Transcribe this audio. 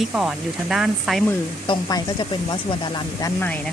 ก่อนอยู่ทางด้านซ้ายมือตรงไปก็จะเป็นวัดสุวรรณารามอยู่ด้านในนะ